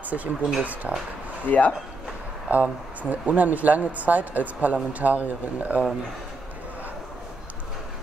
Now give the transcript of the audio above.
Im Bundestag. Ja. Das ist eine unheimlich lange Zeit als Parlamentarierin.